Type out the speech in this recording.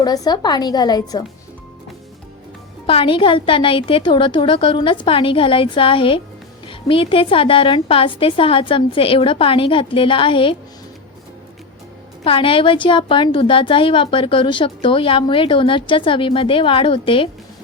थोडंसं पाणी घालायचं. पाणी घालताना इथे थोडं थोडं करूनच पाणी घालायचं आहे. मी इथे साधारण 5 ते 6 चमचे एवढं पाणी घातलेलं आहे. पाण्याऐवजी आपण दुधाचाही वापर करू शकतो, यामुळे डोनटच्या चवीमध्ये वाढ होते.